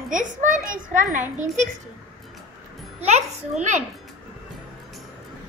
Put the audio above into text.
This one is from 1960. Let's zoom in.